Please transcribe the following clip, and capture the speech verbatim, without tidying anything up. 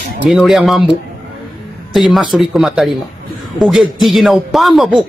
Binuliang mambu. Tigi masuri ko matalima. Uge tigi na upama bu.